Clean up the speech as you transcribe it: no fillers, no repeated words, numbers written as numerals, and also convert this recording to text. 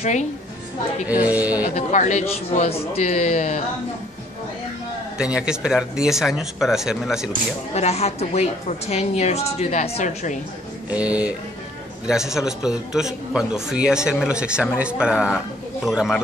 Because the cartilage was the Tenía que esperar 10 años para hacerme la cirugía. But I had to wait for 10 years to do that surgery. Gracias a los productos, cuando fui a hacerme los exámenes para programar